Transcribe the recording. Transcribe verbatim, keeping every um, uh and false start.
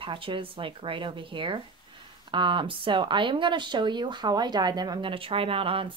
Patches like right over here. Um, so I am gonna show you how I dyed them. I'm gonna try them out on